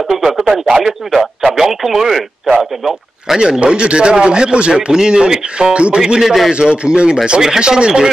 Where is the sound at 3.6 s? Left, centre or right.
Right.